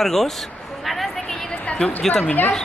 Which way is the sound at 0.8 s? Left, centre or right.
Centre.